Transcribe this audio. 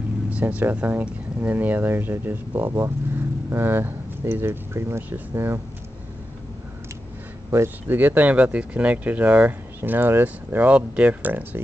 Sensor, I think, and then the others are just blah blah. These are pretty much just them. Which the good thing about these connectors are, as you notice, they're all different, so